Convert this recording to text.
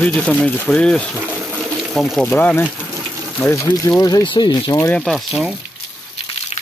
Vídeo também de preço, como cobrar, né? Mas esse vídeo de hoje é isso aí, gente. É uma orientação.